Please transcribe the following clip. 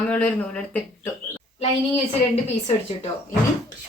ഒരു നൂലെടുത്തിട്ടു. ലൈനിങ് വെച്ച് രണ്ട് പീസ് അടിച്ചു കേട്ടോ. ഇനി.